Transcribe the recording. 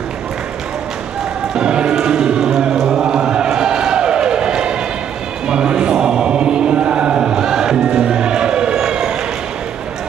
หมายเลข2 ปวินดา